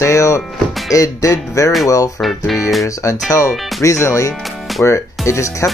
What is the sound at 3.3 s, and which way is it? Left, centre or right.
Speech, left.